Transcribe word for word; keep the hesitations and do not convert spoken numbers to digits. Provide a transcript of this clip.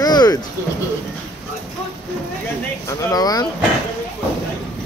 Good. Another one.